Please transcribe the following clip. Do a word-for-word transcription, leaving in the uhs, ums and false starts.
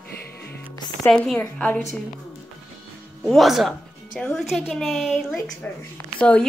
Same here. I do too. What's up? So who's taking a licks first? So you.